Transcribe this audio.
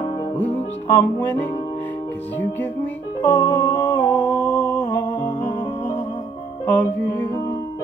Lose, I'm winning, 'cause you give me all of you.